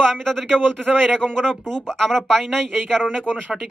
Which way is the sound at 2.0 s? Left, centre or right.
Centre.